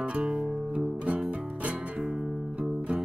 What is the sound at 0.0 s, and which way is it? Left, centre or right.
Music, right.